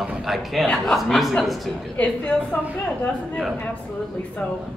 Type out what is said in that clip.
I'm like, I can't. This music is too good. It feels so good, doesn't it? Yeah. Absolutely. So.